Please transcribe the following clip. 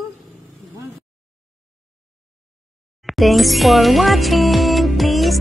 Thanks for watching. Please.